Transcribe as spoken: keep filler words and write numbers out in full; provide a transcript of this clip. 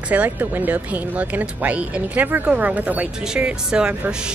I like the window pane look, and it's white, and you can never go wrong with a white t-shirt, so I'm for